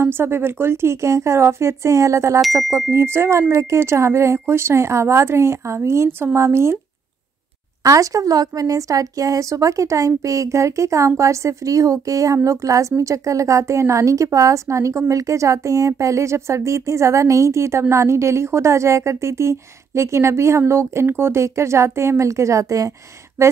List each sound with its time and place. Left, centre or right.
0.0 s a woman's voice: right
7.8 s a woman's voice: right